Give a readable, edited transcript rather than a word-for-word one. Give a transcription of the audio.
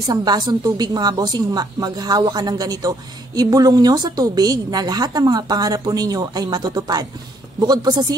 Isang basong tubig, mga bossing, maghawak ka ng ganito. Ibulong nyo sa tubig na lahat ng mga pangarap po ninyo ay matutupad. Bukod po sa